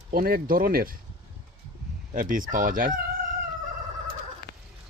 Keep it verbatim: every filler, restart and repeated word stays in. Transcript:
অনেক ধরনের বীজ পাওয়া যায়।